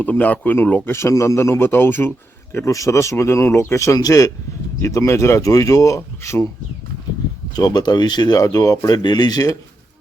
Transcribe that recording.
તમને આખું એનું લોકેશન અંદરનું બતાવું છું, કેટલું સરસ મજાનું લોકેશન છે એ તમે જરા જોઈ જુઓ. શું જો બતાવી છે, આ જો આપણે ડેલી છે.